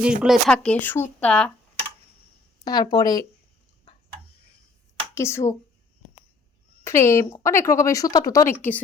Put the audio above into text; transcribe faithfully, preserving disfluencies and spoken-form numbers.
জিনিসগুলো থাকে, সুতা, তারপরে কিছু ফ্রেম, অনেক রকমের সুতা টুতা অনেক কিছু।